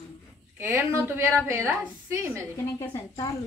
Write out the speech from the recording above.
Que él no tuviera fe, sí, me dijo. Tienen que sentarlo.